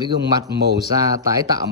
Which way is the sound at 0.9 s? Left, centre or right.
Centre.